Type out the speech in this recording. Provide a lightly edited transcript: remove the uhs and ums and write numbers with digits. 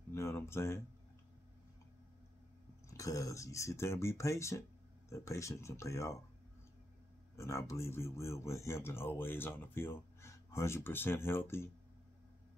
You know what I'm saying? Because you sit there and be patient, that patience can pay off. And I believe it will when him and Oweh is on the field, 100% healthy.